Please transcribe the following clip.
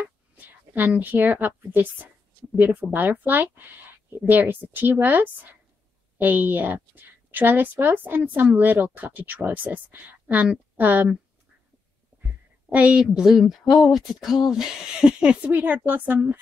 And here up this beautiful butterfly, there is a tea rose, a trellis rose, and some little cottage roses, and a bloom. Oh, what's it called? Sweetheart blossom.